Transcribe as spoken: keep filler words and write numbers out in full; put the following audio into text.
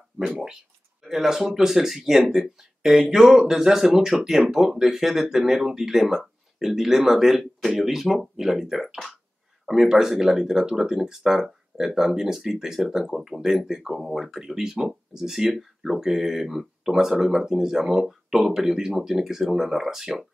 Memoria. El asunto es el siguiente. Eh, yo desde hace mucho tiempo dejé de tener un dilema, el dilema del periodismo y la literatura. A mí me parece que la literatura tiene que estar eh, tan bien escrita y ser tan contundente como el periodismo, es decir, lo que Tomás Aloy Martínez llamó todo periodismo tiene que ser una narración.